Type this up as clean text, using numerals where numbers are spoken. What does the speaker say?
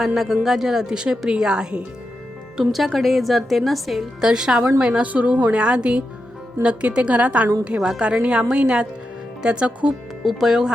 गंगाजल अतिशय प्रिय आहे. तुमच्याकडे जर ते नसेल तर श्रावण महिना सुरू होण्याआधी नक्की ते घरात आणून ठेवा, कारण या महिन्यात त्याचा खूप उपयोग.